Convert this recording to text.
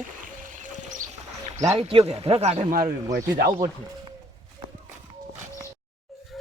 લાગે કયો કે હેતરા કાઢે, મારું મોંથી જવું પડશે.